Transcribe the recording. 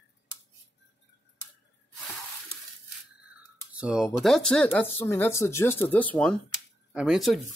So, but that's it. That's, I mean, that's the gist of this one. I mean, it's a